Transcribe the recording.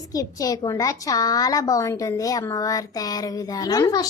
Skip చేయకుండా, చాలా బాగుంటుంది అమ్మవారి తయారీ విధానం. ఫస్ట్.